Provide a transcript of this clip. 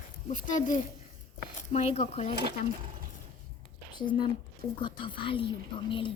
Bo wtedy mojego kolegę tam, przyznam, ugotowali, bo mieli.